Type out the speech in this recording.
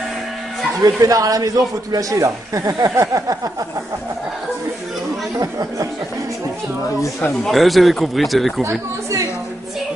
Si tu veux être peinard à la maison, faut tout lâcher là. Ouais, j'avais compris, j'avais compris.